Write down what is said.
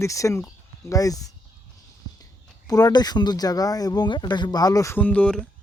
দেখছেন গাইস, পুরাটাই সুন্দর জায়গা এবং একটা ভালো সুন্দর।